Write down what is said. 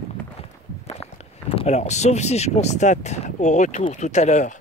Alors, sauf si je constate au retour tout à l'heure.